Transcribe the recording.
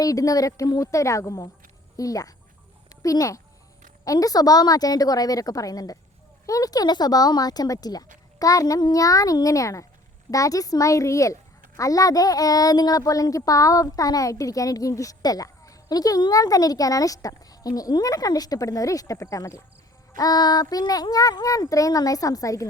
ഇടുന്നവരൊക്കെ മൂത്തവരാകുമോ? ഇല്ല. പിന്നെ എന്റെ സ്വഭാവം മാറ്റാനായിട്ട് കുറേ പേരൊക്കെ പറയുന്നുണ്ട്. എനിക്ക് എന്റെ സ്വഭാവം മാറ്റാൻ പറ്റില്ല. കാരണം ഞാൻ ഇങ്ങനെയാണ്. That is my real. അല്ലാതെ നിങ്ങളെപ്പോലെ എനിക്ക് പാവത്താനായിട്ടിരിക്കാനായിട്ട് എനിക്കിഷ്ടമല്ല. എനിക്ക് ഇങ്ങനെ തന്നെ ഇരിക്കാനാണ് ഇഷ്ടം. ഇനി ഇങ്ങനെ കണ്ട് ഇഷ്ടപ്പെടുന്നവർ ഇഷ്ടപ്പെട്ടാൽ മതി. പിന്നെ ഞാൻ ഇത്രയും നന്നായി സംസാരിക്കുന്നു.